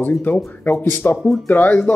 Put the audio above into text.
Então, é o que está por trás da